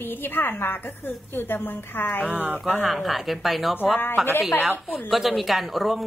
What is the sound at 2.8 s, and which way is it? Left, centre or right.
Speech, centre.